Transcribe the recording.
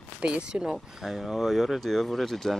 this, you know. I know, you've already done.